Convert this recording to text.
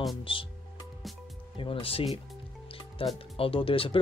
You're going to see that although there's a bit